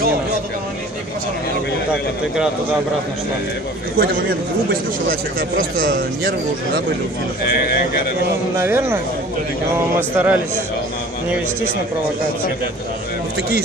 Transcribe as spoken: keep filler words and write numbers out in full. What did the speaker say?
Так вот игра туда-обратно шла. В какой-то момент грубость началась, это просто нервы уже, да, были у финнов? Ну, наверное, но мы старались не вестись на провокации. В такие